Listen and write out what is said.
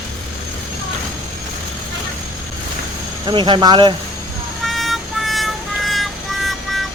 ไม่มีใครมาเลย